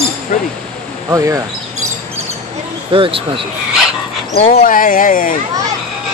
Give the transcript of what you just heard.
Pretty. Oh yeah. Very expensive. Oh, hey, hey, hey.